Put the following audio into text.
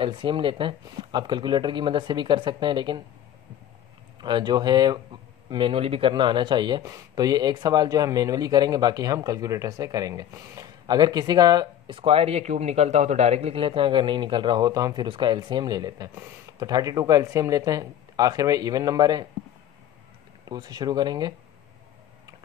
LCM लेते हैं। आप कैलकुलेटर की मदद से भी कर सकते हैं, लेकिन जो है मैनुअली भी करना आना चाहिए। तो ये एक सवाल जो है मैनुअली करेंगे, बाकी हम कैलकुलेटर से करेंगे। अगर किसी का स्क्वायर या क्यूब निकलता हो तो डायरेक्ट लिख लेते हैं, अगर नहीं निकल रहा हो तो हम फिर उसका एलसीएम ले लेते हैं। तो 32 का एलसीएम लेते हैं, आखिर में इवन नंबर है, 2 से शुरू करेंगे।